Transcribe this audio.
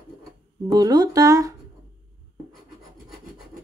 بولوطه.